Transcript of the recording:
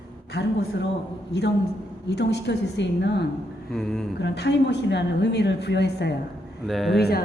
다른 곳으로 이동시켜 줄 수 있는 그런 타임머신이라는 의미를 부여했어요. 네. 의자.